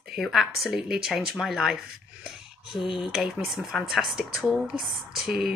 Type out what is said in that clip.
who absolutely changed my life. He gave me some fantastic tools to